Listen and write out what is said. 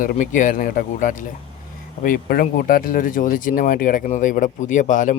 നിർമ്മിക്കുകയായിരുന്നു കേട്ടോ കൂട്ടാറ്റിൽ. അപ്പോൾ ഇപ്പോഴും കൂട്ടാറ്റിലൊരു ചോദ്യചിഹ്നമായിട്ട് കിടക്കുന്നത് ഇവിടെ പുതിയ പാലം.